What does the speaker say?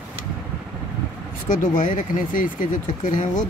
इसको दबाए रखने से इसके जो चक्कर हैं वो।